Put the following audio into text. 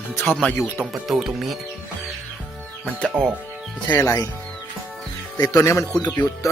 มันชอบมาอยู่ตรงประตูตรงนี้ มันจะออกไม่ใช่อะไร แต่ตัวนี้มันคุ้นกับอยู่